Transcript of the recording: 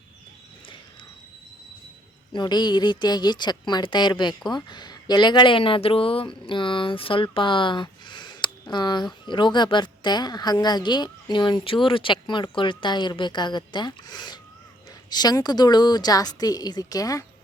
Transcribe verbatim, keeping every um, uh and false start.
ನೋಡಿ, ಈ ರೀತಿಯಾಗಿ ಚೆಕ್ ಮಾಡ್ತಾ ಇರಬೇಕು. ಎಲೆಗಳೇನಾದರೂ ಸ್ವಲ್ಪ ರೋಗ ಬರುತ್ತೆ, ಹಾಗಾಗಿ ನೀವು ಒಂಚೂರು ಚೆಕ್ ಮಾಡ್ಕೊಳ್ತಾ ಇರಬೇಕಾಗತ್ತೆ. ಶಂಖದುಳು ಜಾಸ್ತಿ ಇದಕ್ಕೆ.